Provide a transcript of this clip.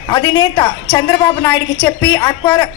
అధినేత చంద్రబాబు నాయుడికి చెప్పి.